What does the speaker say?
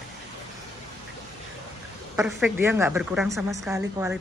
Perfect, dia nggak berkurang sama sekali kualitas.